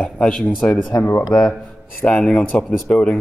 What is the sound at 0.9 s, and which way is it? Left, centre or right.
Speech, left.